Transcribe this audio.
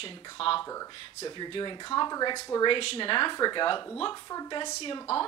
Copper. So if you're doing copper exploration in Africa, look for Bessium.